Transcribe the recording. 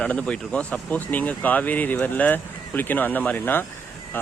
நடந்து போயிட்டுருக்கோம். சப்போஸ் நீங்கள் காவேரி ரிவரில் குளிக்கணும் அந்த மாதிரினா